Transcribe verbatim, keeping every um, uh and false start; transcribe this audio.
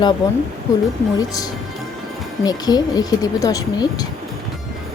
লবণ, হলুদ, মরিচ মেখে রেখে দিব দশ মিনিট।